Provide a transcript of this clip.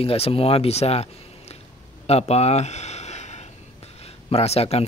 Nggak semua bisa merasakan.